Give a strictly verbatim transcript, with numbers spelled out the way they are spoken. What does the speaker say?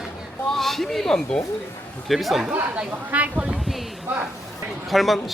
십이만 동? 개 비싼데? High quality. 팔만.